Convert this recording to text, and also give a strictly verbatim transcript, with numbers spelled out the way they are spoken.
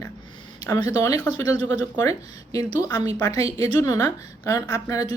না। আমার সাথে অনেক হসপিটাল যোগাযোগ করে, কিন্তু আমি পাঠাই এজন্য না, কারণ আপনারা যদি।